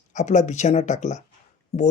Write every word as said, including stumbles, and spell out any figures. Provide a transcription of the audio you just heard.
आपला बिछाना टाकला.